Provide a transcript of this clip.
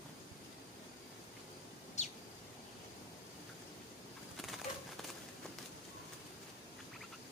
(no speech)